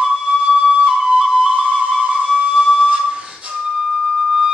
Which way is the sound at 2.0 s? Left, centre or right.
Right.